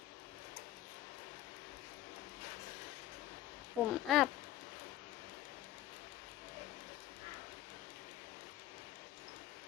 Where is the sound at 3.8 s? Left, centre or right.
Centre.